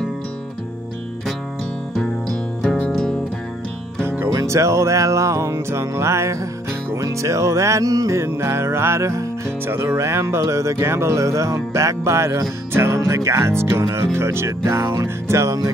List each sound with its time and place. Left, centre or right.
2.9 s music: centre
4.0 s music: right
4.3 s speech: right